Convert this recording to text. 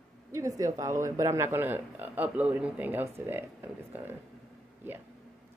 You can still follow it, but I'm not going to upload anything else to that. I'm just going to, yeah.